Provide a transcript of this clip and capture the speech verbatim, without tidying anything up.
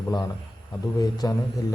ആണ്. അതുപയോഗിച്ചാണ് എല്ലാ.